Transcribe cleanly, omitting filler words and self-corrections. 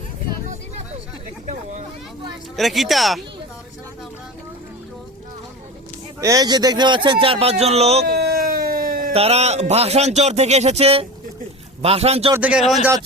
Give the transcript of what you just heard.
এটা কিতা? এই যে দেখতে পাচ্ছেন 4-5 জন লোক, তারা ভাসানচর থেকে এসেছে। ভাসানচর থেকে এখন যাচ্ছে।